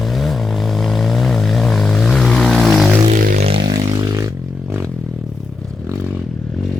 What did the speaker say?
(no speech)